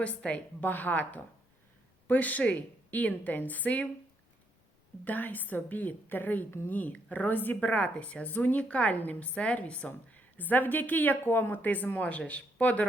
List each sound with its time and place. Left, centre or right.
0.0 s speech: left
5.0 s a woman's voice: left